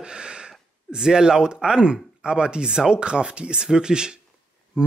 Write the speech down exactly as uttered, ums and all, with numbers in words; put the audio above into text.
Sehr laut an, aber die Saugkraft, die ist wirklich